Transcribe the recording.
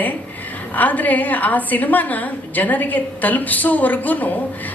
ಆದರೆ ಆ ಸಿನಿಮಾನ ಜನರಿಗೆ ತಲುಪಿಸೋವರೆಗೂ.